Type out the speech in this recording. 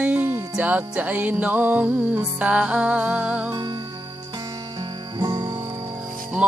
จากใจน้องสาว